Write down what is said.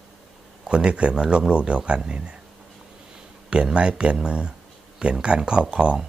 คนที่เกิดมาร่วมโลกเดียวกันนี่เนี่ย เปลี่ยนไม้เปลี่ยนมือเปลี่ยนการครอบครอง